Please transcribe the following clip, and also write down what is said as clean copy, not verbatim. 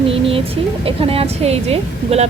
নিয়ে নিয়েছি। এখানে আছে এই যে গোলাপ।